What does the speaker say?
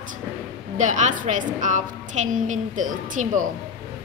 The address of Thanh Minh Tự Temple?